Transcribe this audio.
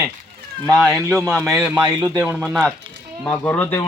మా ఇండ్లు, మా ఇల్లు దేవుడు మన్నాత్, మా గొర్రె దేవుడు.